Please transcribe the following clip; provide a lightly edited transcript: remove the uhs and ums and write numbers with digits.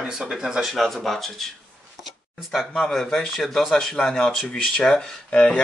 Sobie ten zasilacz zobaczyć. Więc tak, mamy wejście do zasilania oczywiście.